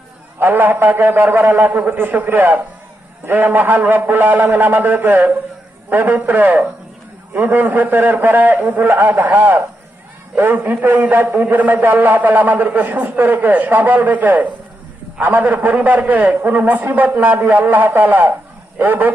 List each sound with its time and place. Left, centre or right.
0.3 s a man's voice: right